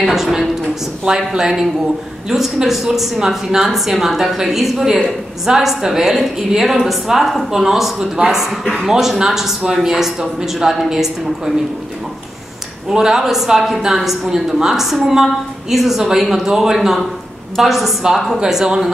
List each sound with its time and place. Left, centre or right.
0.0 s a woman's voice: centre
12.9 s a woman's voice: centre